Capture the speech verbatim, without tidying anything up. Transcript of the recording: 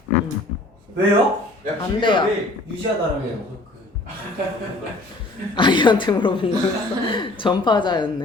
왜요? 야, 안 돼요. 유지하다라며요. 아이한테 물어본 거였어. 전파자였네.